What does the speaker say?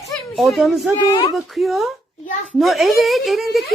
Odanıza doğru bakıyor. No, evet, elindeki.